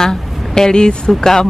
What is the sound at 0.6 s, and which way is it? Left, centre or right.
Speech, left.